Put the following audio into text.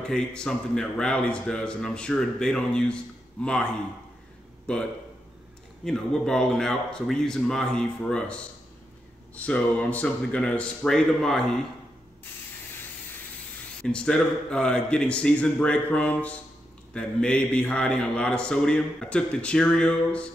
Something that Rally's does, and I'm sure they don't use Maggi, but you know, we're balling out, so we're using Maggi for us. So I'm simply gonna spray the Maggi. Instead of getting seasoned breadcrumbs that may be hiding a lot of sodium, I took the Cheerios.